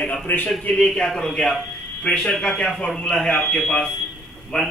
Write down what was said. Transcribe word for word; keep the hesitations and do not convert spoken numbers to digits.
Pressure के लिए क्या करोगे आप? प्रेशर का क्या फॉर्मूला है आपके पास? वन।